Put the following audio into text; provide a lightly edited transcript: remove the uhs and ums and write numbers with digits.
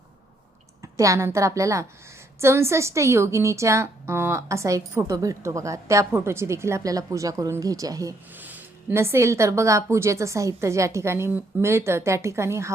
त्यानंतर आपल्याला 64 योगिनीच्या असा एक फोटो भेटतो बघा, त्या फोटोची देखील आपल्याला पूजा करून घ्यायची आहे. नसेल तर बघा, पूजेचं साहित्य ज्या ठिकाणी मिळतं त्या ठिकाणी हा.